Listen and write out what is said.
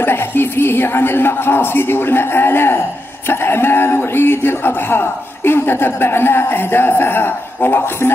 البحث فيه عن المقاصد والمآلات. فأعمال عيد الأضحى إن تتبعنا أهدافها ووقفنا.